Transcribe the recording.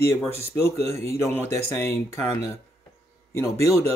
Did versus Szpilka, and you don't want that same kind of, you know, build up.